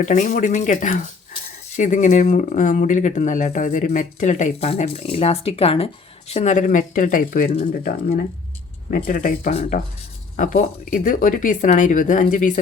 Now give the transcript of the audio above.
കെട്ടണമെങ്കിൽ മുടിമീൻ കെട്ടാം. പക്ഷേ ഇതിങ്ങനെ മുടിയിൽ കെട്ടുന്നതല്ല കേട്ടോ. ഇതൊരു മെറ്റൽ ടൈപ്പാണ്, ഇലാസ്റ്റിക്കാണ്. പക്ഷെ നല്ലൊരു മെറ്റൽ ടൈപ്പ് വരുന്നുണ്ട് കേട്ടോ. ഇങ്ങനെ മെറ്റൽ ടൈപ്പാണ് കേട്ടോ. അപ്പോൾ ഇത് ഒരു പീസിനാണ് 20, 5 പീസ്.